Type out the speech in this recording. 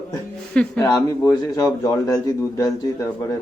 আর আমি বসে সব জল ঢালছি, দুধ ঢালছি, তারপরে।